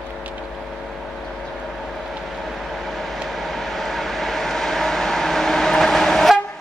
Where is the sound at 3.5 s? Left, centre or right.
Centre.